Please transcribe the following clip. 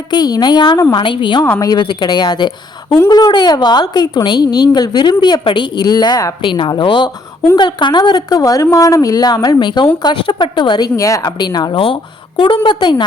இணையான மனைவியும் அமைவது கிடையாது. உங்களுடைய வாழ்க்கை துணை நீங்கள் விரும்பியபடி இல்லை அப்படின்னாலோ, உங்கள் கணவருக்கு வருமானம் இல்லாமல் மிகவும் கஷ்டப்பட்டு வரீங்க அப்படின்னாலும், குடும்பத்தை